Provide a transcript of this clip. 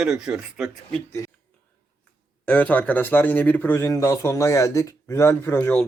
Döküyoruz. Döktük, bitti. Evet arkadaşlar, yine bir projenin daha sonuna geldik. Güzel bir proje oldu.